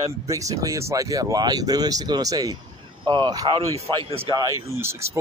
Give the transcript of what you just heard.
And basically, it's like, yeah, lie. They're basically going to say, how do we fight this guy who's exposed?